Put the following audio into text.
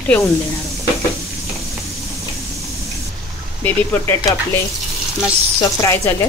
ठेवून देणार आहोत. बेबी पोटॅटो आपले मस्त फ्राय झाले.